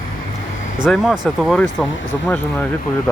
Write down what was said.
Займався товариством з обмеженою відповідальністю.